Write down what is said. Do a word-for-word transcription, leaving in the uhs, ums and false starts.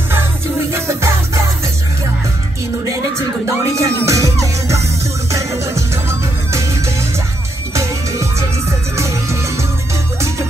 준비됐어 이 노래를 들고 너를 향해 baby. 밤새도록 달려왔지 너만 보면 baby. 자, 이 게임이 재밌어진 baby. 눈을 뜨고 지켜.